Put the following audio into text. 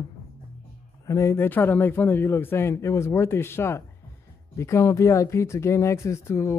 And they try to make fun of you, look, saying it was worth a shot. Become a VIP to gain access to